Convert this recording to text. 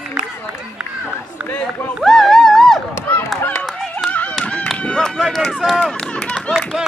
Well played, Excel! Well played!